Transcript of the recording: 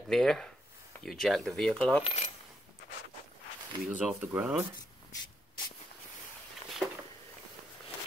There, you jack the vehicle up, wheels off the ground.